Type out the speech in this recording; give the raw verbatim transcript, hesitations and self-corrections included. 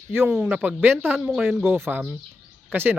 Yung napagbentahan mo ngayon, GoFam, kasi.